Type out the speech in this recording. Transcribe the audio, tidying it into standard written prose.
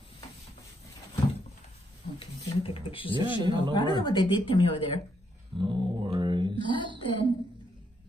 Okay, can you take pictures? Yeah, no I don't know what they did to me over there. No worries. Nothing.